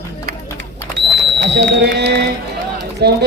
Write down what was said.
अशा तऱ्हेने.